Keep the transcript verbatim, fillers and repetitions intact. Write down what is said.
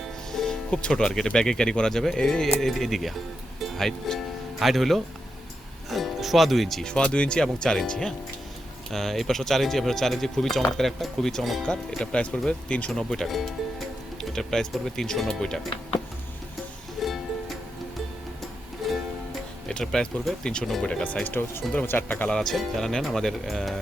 খুব ছোট আর কি, এটা ব্যাগে ক্যারি করা যাবে। এই এদিকে হাইট হাইট হলো সোয়া দুই ইঞ্চি, সোয়া দুই ইঞ্চি এবং চার ইঞ্চি। হ্যাঁ, এই পাশে চার ইঞ্চি, এই পাশে চার ইঞ্চি। খুবই চমৎকার একটা, খুবই চমৎকার। এটা প্রাইস পড়বে তিনশো নব্বই টাকা। এটা প্রাইস পড়বে তিনশো নব্বই টাকা। এটার প্রাইস পড়বে তিনশো নব্বই টাকা। সাইজটাও সুন্দর এবং চারটা কালার আছে। যারা নেন আমাদের।